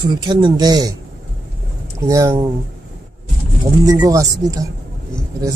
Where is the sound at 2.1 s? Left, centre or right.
Centre.